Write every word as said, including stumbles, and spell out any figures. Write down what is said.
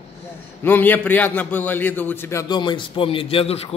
Да. Ну, мне приятно было, Лида, у тебя дома и вспомнить дедушку.